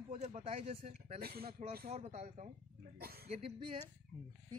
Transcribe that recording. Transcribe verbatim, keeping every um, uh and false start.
Composer बताए जैसे पहले सुना, थोड़ा सा और बता देता हूँ। ये डिब्बी है, ठीक।